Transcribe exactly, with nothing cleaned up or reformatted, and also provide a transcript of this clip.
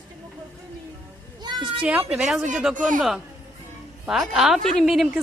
Hiçbir şey yapmıyor. Ben az önce dokundum. Bak, aferin benim kızım.